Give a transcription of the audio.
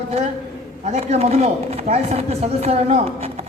ಅದಕ್ಕೆ ಮೊದಲು ಸ್ಥಾಯಿ ಸಮಿತಿ ಸದಸ್ಯರನ್ನು.